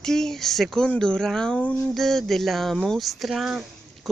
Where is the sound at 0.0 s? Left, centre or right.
Centre.